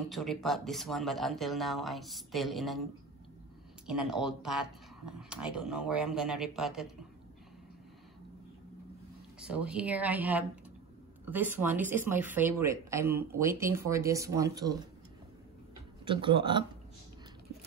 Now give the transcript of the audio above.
To repot this one, but until now I'm still in an old pot. I don't know where I'm gonna repot it. So here I have this one. This is my favorite. I'm waiting for this one to grow up.